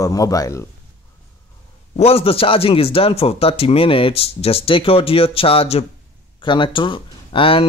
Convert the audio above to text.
Mobile. Once the charging is done for 30 minutes, just take out your charge connector and